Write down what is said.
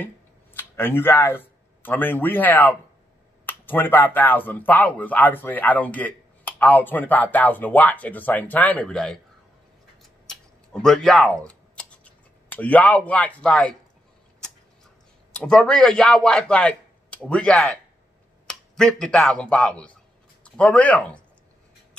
And you guys, I mean, we have 25,000 followers. Obviously, I don't get all 25,000 to watch at the same time every day. But y'all watch like, for real, y'all watch like we got 50,000 followers. For real.